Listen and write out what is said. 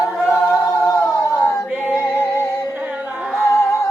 Родила.